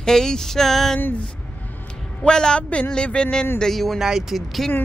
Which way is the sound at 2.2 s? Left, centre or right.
Centre.